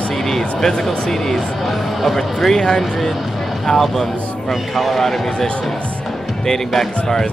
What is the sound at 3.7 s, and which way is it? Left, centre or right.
Speech, left.